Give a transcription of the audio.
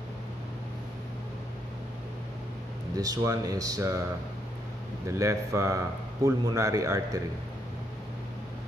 This one is the left pulmonary artery.